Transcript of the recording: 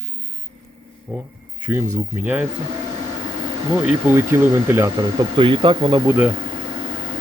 О, чуємо, звук міняється. Ну і полетіли вентилятори. Тобто і так вона буде.